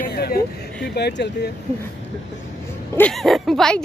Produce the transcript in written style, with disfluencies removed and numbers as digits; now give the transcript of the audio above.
फिर बाहर चलते हैं। भाई।